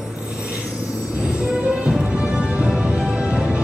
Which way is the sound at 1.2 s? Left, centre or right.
Centre.